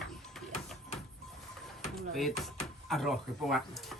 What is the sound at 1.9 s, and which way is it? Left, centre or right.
Speech, centre.